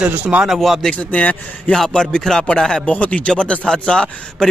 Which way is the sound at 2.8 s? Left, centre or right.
Left.